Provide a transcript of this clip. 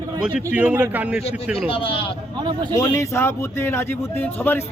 বলছি তৃণমূলের কার নেতৃত্বে এগুলো হচ্ছে? মনি, শাহাবুদ্দিন, আজিবুদ্দিন সবার।